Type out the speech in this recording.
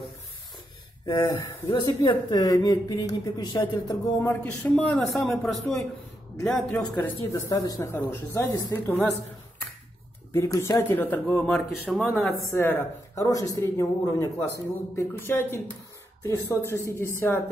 Велосипед имеет передний переключатель торговой марки Shimano, самый простой, для трех скоростей достаточно хороший. Сзади стоит у нас переключатель от торговой марки Shimano Acera. Хороший среднего уровня класса переключатель 360.